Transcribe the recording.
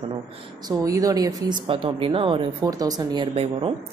So இதோடைய fees பார்த்தோம் அப்படின்னா ஒரு 4000 நியர்பை வரும்.